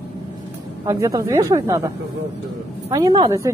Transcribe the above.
А где-то взвешивать надо? А не надо.